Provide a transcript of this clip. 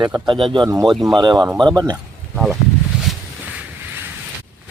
કરતા જાજો અને મોજમાં રહેવાનું, બરાબર ને? હાલો.